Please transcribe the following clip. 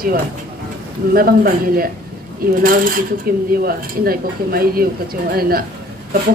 Chi ua. Ma bangbang hileh, i unau hi kithukim di ua, i nai pawt khe mai di uh ka chi ua, ahi na, ka pawt.